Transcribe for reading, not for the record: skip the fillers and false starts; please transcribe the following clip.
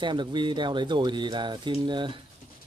Xem được video đấy rồi thì là xin.